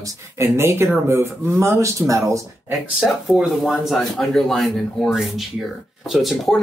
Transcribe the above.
And they can remove most metals except for the ones I've underlined in orange here. So it's important.